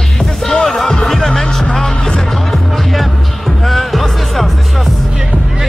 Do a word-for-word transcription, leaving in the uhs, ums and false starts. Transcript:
Dieses Gold haben viele Menschen haben diese Goldfolie. Äh, was ist das? Ist das